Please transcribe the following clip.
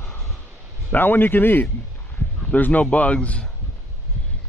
That one you can eat. There's no bugs.